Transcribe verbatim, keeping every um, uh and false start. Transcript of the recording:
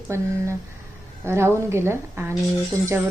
पण राहून गेलं आणि तुमच्याबरोबर.